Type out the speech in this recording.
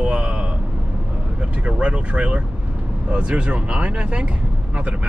I got to take a rental trailer, 009, I think. Not that it matters.